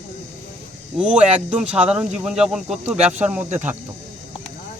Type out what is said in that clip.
ও একদম সাধারণ জীবনযাপন করতো, ব্যবসার মধ্যে থাকতো।